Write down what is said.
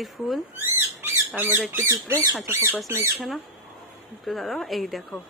ফুল, তার মধ্যে একটু পিঁপড়ে, আচ্ছা ফোকাস নিচ্ছে না, একটু দাঁড়াও। এই দেখো।